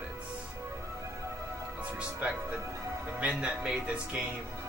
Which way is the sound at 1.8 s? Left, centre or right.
Centre.